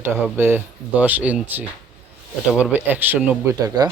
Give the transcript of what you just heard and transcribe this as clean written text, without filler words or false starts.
এটা হবে 10 ইঞ্চি, এটা পড়বে 190 টাকা।